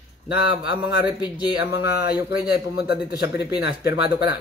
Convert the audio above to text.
Na ang mga refugee, ang mga Ukrainian ay pumunta dito sa Pilipinas, pirmado ka na.